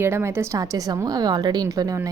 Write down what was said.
తీయడం అయితే స్టార్ట్ చేసాము. అవి ఆల్రెడీ ఇంట్లోనే ఉన్నాయి.